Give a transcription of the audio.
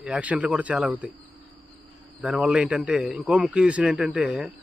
యాక్సిడెంట్లు కూడా చాలా అవుతాయి. దానివల్ల ఏంటంటే ఇంకో ముఖ్య విషయం ఏంటంటే,